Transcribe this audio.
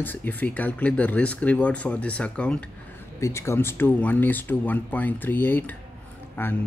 If we calculate the risk reward for this account, which comes to 1:1.38, and